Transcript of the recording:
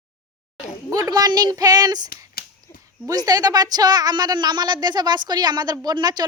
Good morning friends, বুঝতেই তো পারছো আমরা নামালের দেশে বাস করি, আমাদের বন্যা চলে।